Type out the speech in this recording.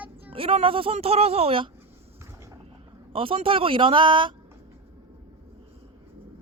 일어나서 손 털어서 오야. 손 털고 일어나.